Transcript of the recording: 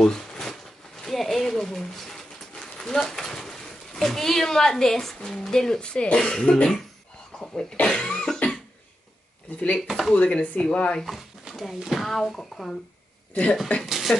Yeah, egg bubbles. Look, if you eat them like this, they look sick. Oh, I can't wait to eat these. Because if you're late for school, they're going to see why. Day. Ow, I got cramp.